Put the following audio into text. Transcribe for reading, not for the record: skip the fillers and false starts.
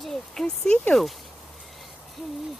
I see you.